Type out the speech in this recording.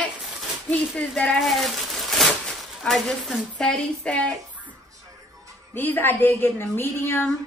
Next pieces that I have are just some teddy sets. These I did get in a medium.